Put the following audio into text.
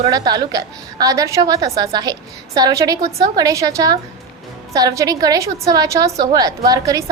पूर्ण तालुक्यात आदर्शवत असाच आहे. सार्वजनिक गणेश उत्सवाच्या सोहळ्यात वारकरी.